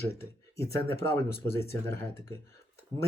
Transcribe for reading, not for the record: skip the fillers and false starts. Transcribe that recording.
жити. І це неправильно з позиції енергетики. Ми